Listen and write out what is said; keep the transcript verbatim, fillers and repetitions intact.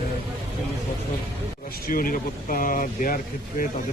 চল্লিশ বছর রাষ্ট্রীয় নিরাপত্তা দেওয়ার ক্ষেত্রে তাদের।